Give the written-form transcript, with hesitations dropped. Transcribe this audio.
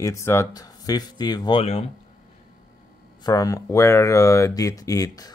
It's at 50 volume from where did it